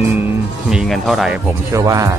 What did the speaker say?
มีเงินเท่าไหร่ผมเชื่อว่า